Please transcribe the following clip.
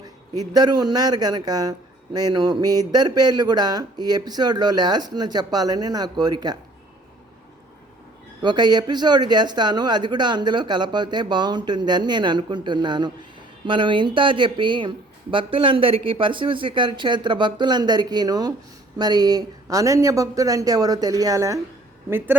ఇద్దరు ఉన్నారు కనుక నేను మీ ఇద్దరి పేర్లు కూడా ఈ ఎపిసోడ్లో లాస్ట్న చెప్పాలని నా కోరిక. ఒక ఎపిసోడ్ చేస్తాను, అది కూడా అందులో కలపతే బాగుంటుంది అని నేను అనుకుంటున్నాను. మనం ఇంత చెప్పి భక్తులందరికీ, పరశివ శిఖర క్షేత్ర భక్తులందరికీను మరి అనన్య భక్తుడు అంటే ఎవరో తెలియాలా? మిత్ర.